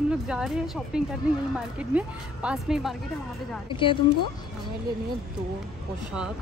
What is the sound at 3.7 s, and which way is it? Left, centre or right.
Speech, centre.